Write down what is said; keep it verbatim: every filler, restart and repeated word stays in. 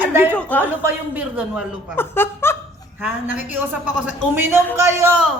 Ang dami, walo pa yung beer doon, walo pa. Ha? Nakikiusap ako sa... Uminom kayo!